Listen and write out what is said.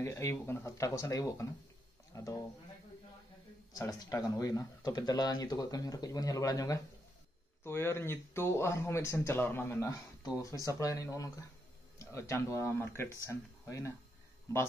ᱟᱹᱭᱩᱵᱚᱜ ᱠᱟᱱᱟ, 7ᱴᱟ ᱠᱚ ᱥᱮᱱ ᱟᱹᱭᱩᱵᱚᱜ ᱠᱟᱱᱟ᱾ ᱟᱫᱚ 7:30 ᱜᱟᱱ ᱦᱩᱭᱱᱟ᱾ ᱛᱚᱵᱮ ᱫᱮᱞᱟ ᱱᱤᱛᱚᱜᱟᱜ ᱠᱟᱹᱢᱤ ᱦᱚᱨᱟ ᱠᱟᱹᱡ ᱵᱚᱱ ᱧᱮᱞ ᱵᱟᱲᱟ ᱧᱚᱜᱟ᱾ ᱛᱚ ᱭᱟᱨ ᱱᱤᱛᱚᱜ ᱟᱨᱦᱚᱸ ᱢᱤᱫ ᱥᱮᱱ ᱪᱟᱞᱟᱣ ᱨᱮᱱᱟᱜ ᱢᱮᱱᱟᱜᱼᱟ᱾ ᱛᱚ ᱥᱟᱹᱛ ᱥᱟᱯᱲᱟᱣ ᱮᱱᱟᱹᱧ ᱱᱚᱜᱼᱚ ᱱᱚᱝᱠᱟ ᱪᱟᱸᱫᱣᱟ ᱢᱟᱨᱠᱮᱴ ᱥᱮᱱ ᱦᱩᱭᱱᱟ᱾ ᱵᱟᱥ᱾